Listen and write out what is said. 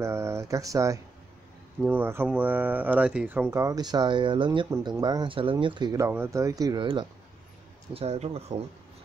Là các size, nhưng mà không, ở đây thì không có cái size lớn nhất mình từng bán. Size lớn nhất thì cái đầu nó tới ký rưỡi lận, cái size rất là khủng.